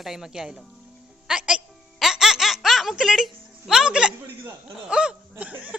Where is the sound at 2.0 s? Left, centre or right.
Centre.